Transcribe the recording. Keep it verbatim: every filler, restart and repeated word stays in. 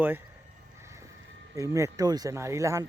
এই মেঘটা হইছে না। ইলাহান।